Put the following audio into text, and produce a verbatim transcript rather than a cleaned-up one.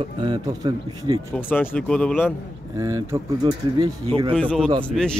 To'qson uchlik. To'qson uchlik kodi bilan. To'qqiz yuz o'ttiz besh to'qqiz yuz o'ttiz besh.